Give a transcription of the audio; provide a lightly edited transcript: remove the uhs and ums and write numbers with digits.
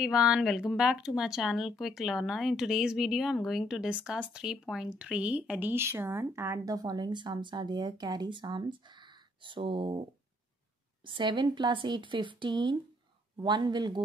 Everyone, welcome back to my channel Quick Learner. In today's video, I'm going to discuss 3.3 addition. Add the following sums are there, carry sums. So 7 plus 8, 15, 1 will go.